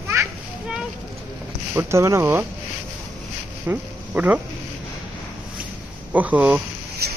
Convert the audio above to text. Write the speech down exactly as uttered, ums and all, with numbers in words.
উঠতে হবে না বাবা? হুম, ওঠো। ওহো।